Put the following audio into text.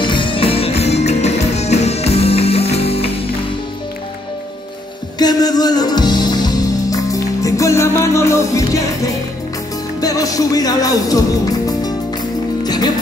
Que me duela más. Tengo en la mano los billetes, debo subir al autobús. Ya me